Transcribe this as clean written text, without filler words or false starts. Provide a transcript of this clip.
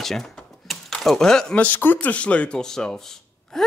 Oh, hè? Mijn scootersleutels zelfs.